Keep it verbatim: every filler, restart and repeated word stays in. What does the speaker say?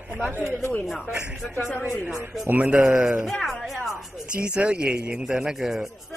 我们要去露营了，机车露营了。我们的机车野营的那个。